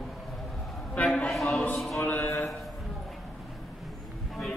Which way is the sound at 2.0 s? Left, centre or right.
Left.